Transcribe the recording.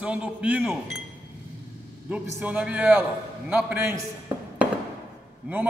Do pino do pistão da biela na prensa, no